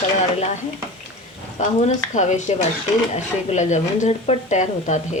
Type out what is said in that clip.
Colour आलेला आहे. पाहूनच खावेसे वाटतील असे गुलाबजामुन झटपट तयार होतात हे.